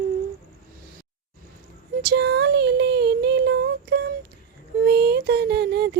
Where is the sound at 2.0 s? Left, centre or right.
Right.